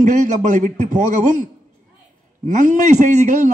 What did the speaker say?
நம்மளை விட்டு போகவும் நன்மை செய்திகள்.